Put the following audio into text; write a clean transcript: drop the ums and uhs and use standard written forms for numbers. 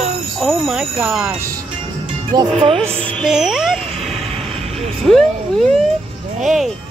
Oh my gosh. The first spin? Woo woo. Hey.